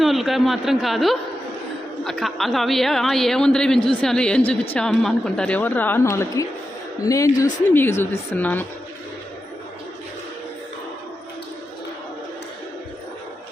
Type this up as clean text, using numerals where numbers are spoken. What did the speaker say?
వాళ్ళకి మాత్రం కాదు. అలా అవి ఏముందిలే మేము చూసాము, ఏం చూపించామమ్మా అనుకుంటారు. ఎవరు రాని వాళ్ళకి నేను చూసింది మీకు చూపిస్తున్నాను.